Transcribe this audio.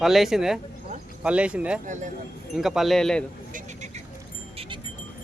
పళ్ళు వేసిందే? పళ్ళు వేసిందే? ఇంకా పళ్ళు వేయలేదు.